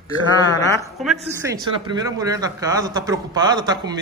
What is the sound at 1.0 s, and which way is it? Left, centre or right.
A man's voice, centre.